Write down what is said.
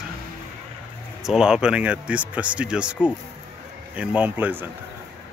It's all happening at this prestigious school in Mount Pleasant.